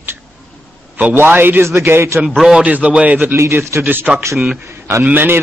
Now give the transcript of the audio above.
For wide is the gate and broad is the way that leadeth to destruction, and many